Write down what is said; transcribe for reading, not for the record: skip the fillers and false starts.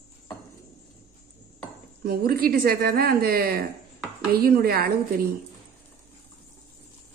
நம்ம உருக்கிட்டு சேர்த்தா தான் அந்த நெய்யினுடைய அளவு தெரியும்.